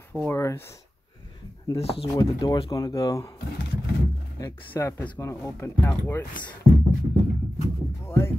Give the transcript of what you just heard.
Fours. And this is where the door is going to go, except it's going to open outwards like